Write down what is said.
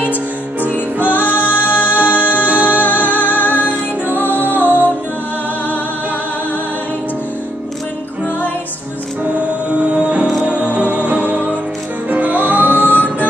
Divine, oh night, when Christ was born. Oh.